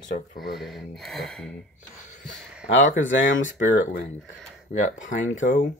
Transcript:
Stuff perverted and fucking Alakazam Spirit Link. We got Pineco.